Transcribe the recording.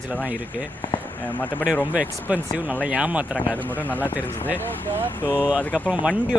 தான் இருக்குது. மற்றபடி ரொம்ப எக்ஸ்பென்சிவ், நல்லா ஏமாத்துறாங்க, அது மட்டும் நல்லா தெரிஞ்சுது. ஸோ அதுக்கப்புறம் வண்டி.